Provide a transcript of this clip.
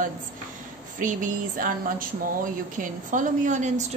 Freebies and much more. You can follow me on Instagram.